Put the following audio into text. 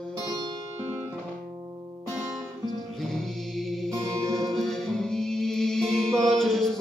Smulite pe clipa ce.